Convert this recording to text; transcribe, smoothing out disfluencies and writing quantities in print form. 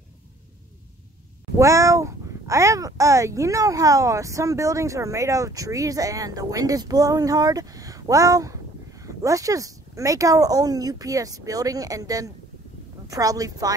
Well, I have, you know how some buildings are made out of trees and the wind is blowing hard? Well, let's just make our own UPS building and then probably find.